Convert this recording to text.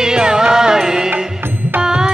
आए।